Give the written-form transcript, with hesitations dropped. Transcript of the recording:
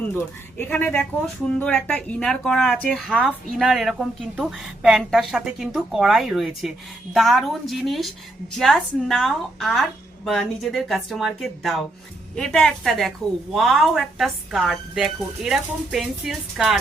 সুন্দর। এখানে দেখো সুন্দর একটা ইনার করা আছে, হাফ ইনার এরকম কিন্তু প্যান্টটার সাথে কিন্তু করাই রয়েছে। দারুণ জিনিস, জাস্ট now আর নিজেদের কাস্টমারকে দাও। এটা একটা দেখো, ওয়াও একটা স্কার্ট দেখো, এরকম পেন্সিল স্কার্ট।